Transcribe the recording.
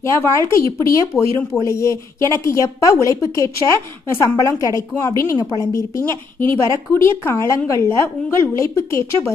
என் வாழ்க்கை இப்படியே போயிரும் போலையே, எனக்கு எப்போ உழைப்புக்கேற்ற சம்பளம் கிடைக்கும் அப்படின்னு நீங்கள் புலம்பியிருப்பீங்க. இனி வரக்கூடிய காலங்களில் உங்கள் உழைப்புக்கேற்ற